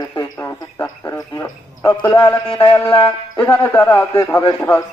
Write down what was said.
সেই তৌফিক দান করে দিও রব্বুল আলামিন। আল্লাহ, এখানে যারা আছে ভাবে।